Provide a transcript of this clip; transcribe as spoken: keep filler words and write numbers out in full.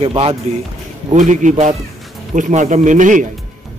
के बाद भी गोली की बात पोस्टमार्टम में नहीं आई।